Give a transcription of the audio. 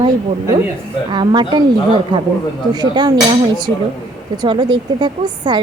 ভাই বললো mutton liver খাবে, তো সেটাও নেওয়া হয়েছিল। তো চলো দেখতে থাকো।